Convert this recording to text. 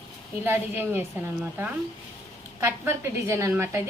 ఇలా డిజైన్ చేశాను అనమాట. Cut work design అనమాట ఇది.